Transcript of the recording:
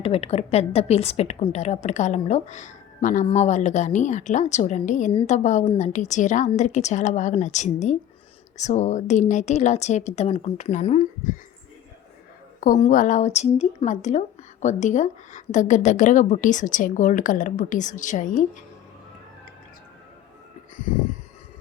పెట్టుకోరు, పెద్ద పీల్స్ పెట్టుకుంటారు అప్పటి కాలంలో మన అమ్మ వాళ్ళు కానీ. అట్లా చూడండి ఎంత బాగుందంటే ఈ చీర అందరికీ చాలా బాగా నచ్చింది. సో దీన్ని అయితే ఇలా చేపిద్దాం అనుకుంటున్నాను. కొంగు అలా వచ్చింది, మధ్యలో కొద్దిగా దగ్గర దగ్గరగా బుటీస్ వచ్చాయి, గోల్డ్ కలర్ బుటీస్ వచ్చాయి.